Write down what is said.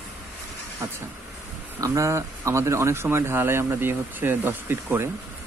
আচ্ছা, আমরা আমাদের অনেক সময় ঢালাই আমরা দিয়ে হচ্ছে 10 ফিট করে।